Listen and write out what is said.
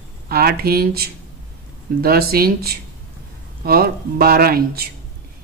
8 inch, 10 inch और 12 inch.